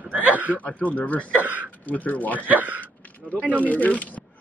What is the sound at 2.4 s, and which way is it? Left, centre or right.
Speech, right.